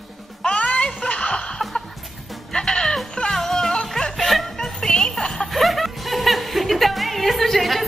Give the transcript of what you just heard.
Ai, sua louca, você é louca sim. Então é isso, gente. Eu